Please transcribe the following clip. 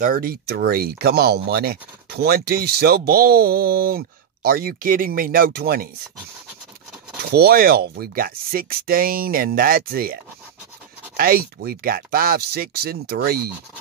33. Come on, money. 27. Are you kidding me? No 20s. 12. We've got 16, and that's it. 8. We've got 5, 6, and 3.